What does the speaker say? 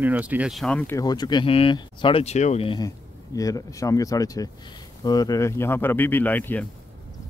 University है। शाम के हो चुके हैं 6:30 हो गए हैं, ये शाम के 6:30, और यहाँ पर अभी भी लाइट ही है।